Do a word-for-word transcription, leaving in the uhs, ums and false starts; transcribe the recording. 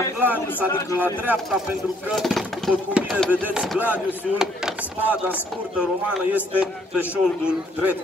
Gladius, adică la dreapta, pentru că, după cum bine vedeți, gladiusul, spada scurtă romană, este pe șoldul drept.